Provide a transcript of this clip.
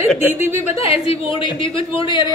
दीदी भी पता ऐसी बोल रही थी, कुछ बोल रही है, अरे।